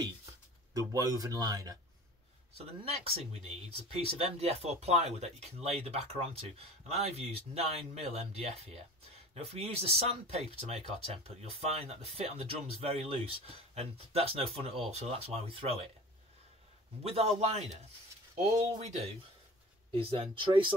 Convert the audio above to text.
Keep the woven liner. So the next thing we need is a piece of MDF or plywood that you can lay the backer onto, and I've used 9mm MDF here. Now if we use the sandpaper to make our template, you'll find that the fit on the drum's very loose, and that's no fun at all, so that's why we throw it. And with our liner, all we do is then trace